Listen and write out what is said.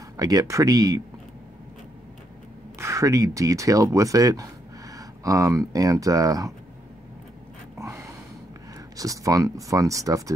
I get pretty detailed with it, and it's just fun stuff to